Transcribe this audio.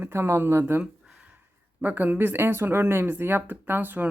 Tamamladım. Bakın biz en son örneğimizi yaptıktan sonra.